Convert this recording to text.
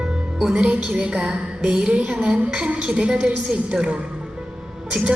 오늘의 기회가 내일을 향한 큰 기대가 될 수 있도록 직접.